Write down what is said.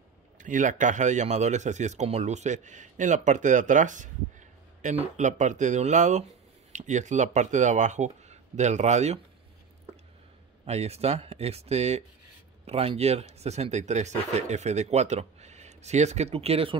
Y la caja de llamadores, así es como luce en la parte de atrás, en la parte de un lado, y esta es la parte de abajo del radio. Ahí está este Ranger 63F FD4. Si es que tú quieres un